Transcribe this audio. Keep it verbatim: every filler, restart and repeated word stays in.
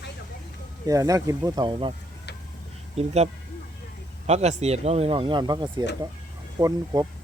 เนี่ยน่ากินผู้เฒ่ามาก กินกับ ผักเกษตรเนาะพี่น้องย้อนผักเกษตรเนาะปนกบ